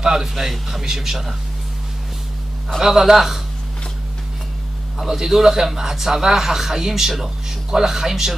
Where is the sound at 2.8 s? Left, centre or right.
Centre.